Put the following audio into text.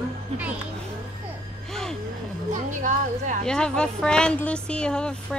언니가 의자에 You have a friend, Lucy. You have a friend.